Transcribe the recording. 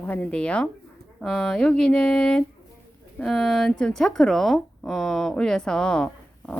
하는데요. 여기는 좀 자크로 올려서.